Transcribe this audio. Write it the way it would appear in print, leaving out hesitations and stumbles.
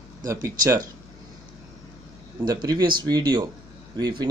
The picture. In the previous video, we finished.